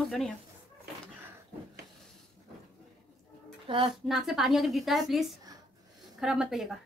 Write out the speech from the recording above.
नहीं है। नाक से पानी अगर गिरता है प्लीज खराब मत करिएगा।